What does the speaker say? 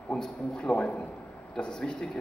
Uns Buchleuten, dass es wichtig